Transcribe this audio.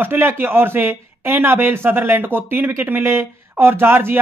Australia की ओर से Annabel Sutherland को 3 विकेट मिले और जॉर्जिया